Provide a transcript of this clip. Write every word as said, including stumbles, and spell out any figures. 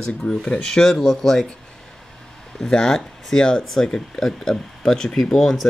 As a group, and it should look like that. See how it's like a, a, a bunch of people instead